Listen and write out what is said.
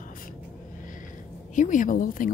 Here we have a little thing.